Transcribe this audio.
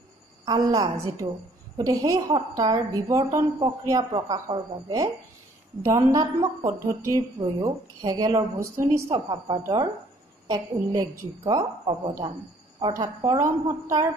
আল্লাহ যিটো, গতিকে সেই সত্তাৰ বিৱৰ্তন প্ৰক্ৰিয়া প্ৰকাশৰ বাবে দ্বন্দ্বাত্মক পদ্ধতিৰ প্ৰয়োগ হেগেলৰ বস্তুনিষ্ঠ ভাৱবাদৰ এক উল্লেখযোগ্য অৱদান। অৰ্থাৎ পৰম সত্তাৰ।